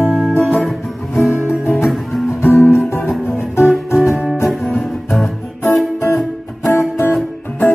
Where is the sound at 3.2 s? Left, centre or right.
Left.